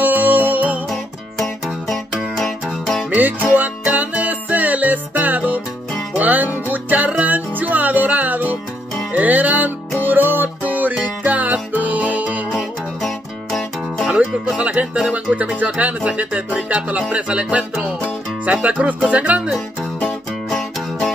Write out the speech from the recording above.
Michoacán es el estado, Guangucha rancho adorado, eran puro turicato. Saluditos pues a la gente de Guangucha, Michoacán, esa gente de Turicato, la presa, el encuentro, Santa Cruz, Grande.